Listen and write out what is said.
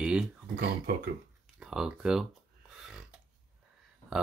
You can call him Poku. Poco.